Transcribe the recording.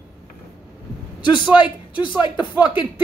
Just like the fucking